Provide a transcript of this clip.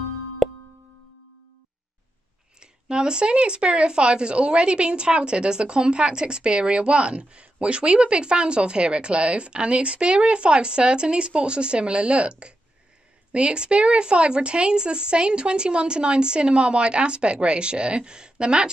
Now, the Sony Xperia 5 has already been touted as the compact Xperia 1, which we were big fans of here at Clove, and the Xperia 5 certainly sports a similar look. The Xperia 5 retains the same 21:9 cinema-wide aspect ratio that matches